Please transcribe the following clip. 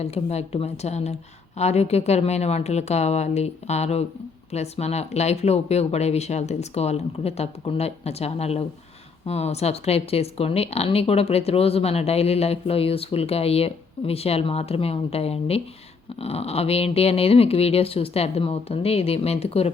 Welcome back to my channel. ఆరోగ్యకరమైన వంటలు కావాలి, ప్లస్ మన లైఫ్లో ఉపయోగపడే విషయాలు తెలుసుకోవాలనుకుంటే తప్పకుండా నా ఛానల్లో సబ్స్క్రైబ్ చేసుకోండి. అన్నీ కూడా ప్రతిరోజు మన డైలీ లైఫ్లో యూస్ఫుల్గా అయ్యే విషయాలు మాత్రమే ఉంటాయండి. అవి ఏంటి అనేది మీకు వీడియోస్ చూస్తే అర్థమవుతుంది. ఇది మెంతికూర.